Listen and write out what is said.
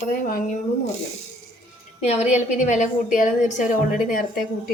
വാങ്ങിയുള്ളൂ എന്ന് പറഞ്ഞു. ഇനി അവർ ചിലപ്പോൾ ഇനി വില കൂട്ടിയാലെന്ന് വിചാരിച്ചാൽ അവർ ഓൾറെഡി നേരത്തെ കൂട്ടി.